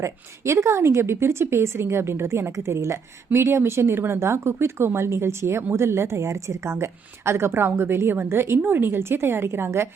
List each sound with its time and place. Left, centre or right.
0.0 s a woman's voice: right